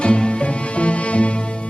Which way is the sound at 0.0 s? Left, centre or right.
Left.